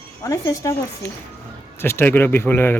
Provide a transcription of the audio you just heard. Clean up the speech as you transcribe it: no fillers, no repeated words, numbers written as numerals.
অনেক চেষ্টা করছি। চেষ্টা করে বিফল হয়ে গেল।